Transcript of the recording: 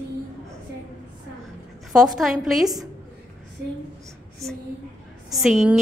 Sing, sang, sung. Fourth time, please. Sing, sing, Singing.